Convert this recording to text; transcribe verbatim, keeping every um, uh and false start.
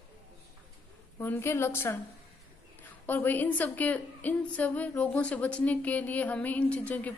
उनके लक्षण। और भाई इन सब के इन सब रोगों से बचने के लिए हमें इन चीज़ों की।